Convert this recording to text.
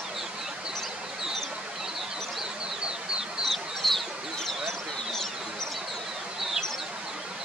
Is planting.